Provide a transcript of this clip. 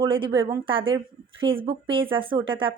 বলে দিব এবং তাদের ফেসবুক পেজ আছে, ওটাতে।